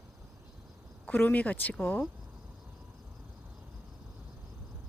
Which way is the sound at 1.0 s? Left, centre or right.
Left.